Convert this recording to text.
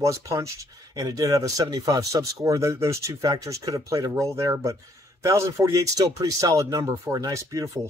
Was punched, and it did have a 75 subscore. Those two factors could have played a role there, but 1,048 still a pretty solid number for a nice, beautiful